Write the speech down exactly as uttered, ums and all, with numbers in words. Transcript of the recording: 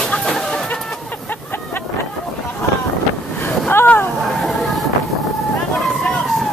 Oh.